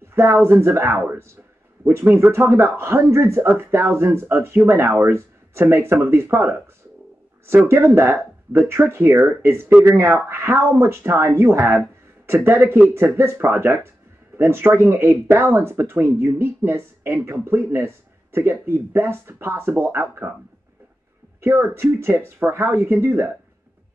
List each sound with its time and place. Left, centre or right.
0.0 s speech: right
21.4 s speech: right